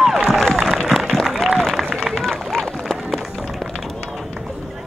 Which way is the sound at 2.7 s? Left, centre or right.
Centre.